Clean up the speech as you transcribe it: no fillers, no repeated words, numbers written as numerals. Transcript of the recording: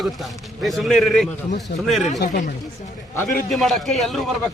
ಆಗುತ್ತಾ? ರೀ, ಸುಮ್ಮನೆ ಇರ್ರಿ, ಸುಮ್ಮನೆ ಇರ್ರಿ. ಅಭಿವೃದ್ಧಿ ಮಾಡಕ್ಕೆ ಎಲ್ಲರೂ ಬರ್ಬೇಕು.